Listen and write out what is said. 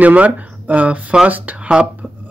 সিনেমার first half.